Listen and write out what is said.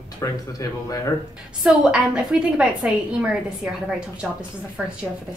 to bring to the table there. So if we think about, say, Eimear this year had a very tough job. This was the first year for this.